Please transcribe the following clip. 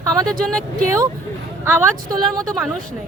আমাদের জন্য কেউ আওয়াজ তোলার মতো মানুষ নেই।